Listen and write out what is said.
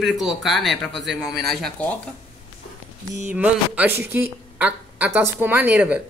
Pra ele colocar, né, pra fazer uma homenagem à Copa. E, mano, acho que a taça ficou maneira, velho.